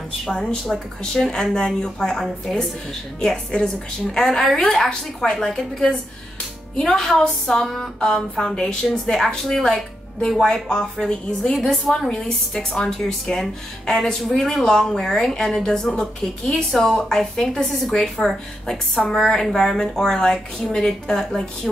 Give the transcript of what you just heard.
Sponge, like a cushion, and then you apply it on your face. It is a cushion. Yes, it is a cushion. And I really actually quite like it because you know how some foundations, they actually like, they wipe off really easily. This one really sticks onto your skin and it's really long wearing and it doesn't look cakey. So I think this is great for like summer environment or like humid,